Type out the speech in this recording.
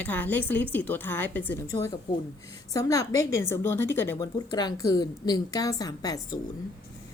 นะคะเลขสลิป4ตัวท้ายเป็นสื่อนำโชคให้กับคุณสำหรับเลขเด่นเสริมดวงท่านที่เกิดในวันพุธกลางคืน 19380